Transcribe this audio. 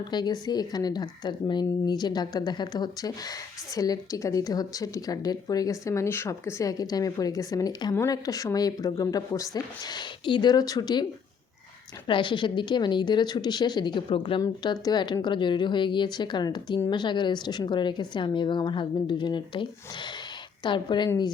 আটকায় গেছি। এখানে ডাক্তার মানে নিজে ডাক্তার দেখাতে হচ্ছে, ছেলের টিকা দিতে হচ্ছে, টিকার ডেট পড়ে গেছে, মানে সব কিছু একই টাইমে পড়ে গেছে। মানে এমন একটা সময় এই প্রোগ্রামটা পড়ছে। ঈদেরও ছুটি প্রায় শেষের দিকে, মানে ঈদেরও ছুটি শেষ, এদিকে প্রোগ্রামটাতেও অ্যাটেন্ড করা জরুরি হয়ে গিয়েছে, কারণ এটা 3 মাস আগে রেজিস্ট্রেশন করে রেখেছি আমি এবং আমার হাজব্যান্ড দুজনেরটাই। তারপরে নিজে।